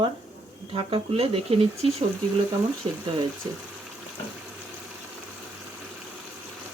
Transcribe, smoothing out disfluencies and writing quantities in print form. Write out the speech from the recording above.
ঢাকা খুলে দেখে নিচ্ছি সবজিগুলো কেমন সেদ্ধ হয়েছে।